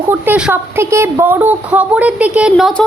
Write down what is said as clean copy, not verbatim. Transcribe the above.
মুহূর্তে সব থেকে বড় খবরের দিকে নজর।